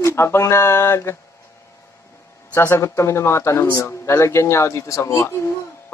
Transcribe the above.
Habang sasagot kami ng mga tanong nyo, lalagyan niya ako dito sa mukha.